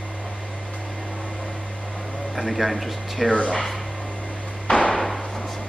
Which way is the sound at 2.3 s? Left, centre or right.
Centre.